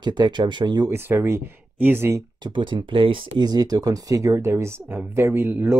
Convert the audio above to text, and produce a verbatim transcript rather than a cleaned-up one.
Architecture I'm showing you is very easy to put in place, easy to configure. There is a very low